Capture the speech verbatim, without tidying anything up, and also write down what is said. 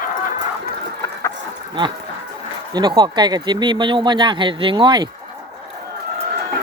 นะ อยู่ในคอกไก่ก็จะมีมะยงมะย่างให้ได้ง่อย